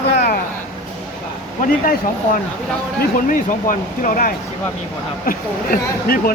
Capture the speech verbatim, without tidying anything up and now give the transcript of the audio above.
ว่า วันนี้ได้สองปอนด์มีผลไหมสองปอนด์ที่เราได้ คิดว่ามีผลครับ มีผล.